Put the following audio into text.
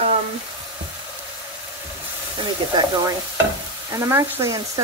Let me get that going. And I'm actually, instead